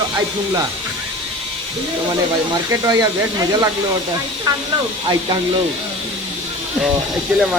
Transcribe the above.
আইথুংলা। তো মানে মার্কেটো আইয়া বেশ মজা লাগলো ওটা। আইতাংলো। তো অ্যাকচুয়ালি।